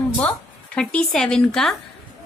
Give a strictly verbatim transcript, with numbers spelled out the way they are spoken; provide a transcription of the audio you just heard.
Number thirty seven का।